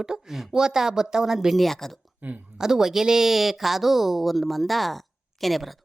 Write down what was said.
ಓತಾ ಬತ್ತಾ ಒಂದೊಂದು ಬೆಣ್ಣೆ ಹಾಕೋದು. ಅದು ಒಗೆಲೇ ಕಾದು ಒಂದು ಮಂದ ಕೆನೆ ಬರೋದು.